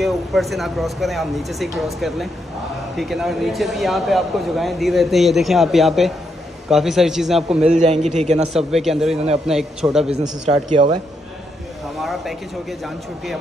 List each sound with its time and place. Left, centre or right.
0.0 s speech: centre
7.8 s a man's voice: right
8.5 s speech: centre
10.1 s speech: centre
12.0 s speech: centre